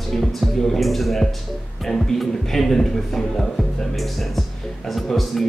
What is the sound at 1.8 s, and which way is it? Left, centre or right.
Speech, centre.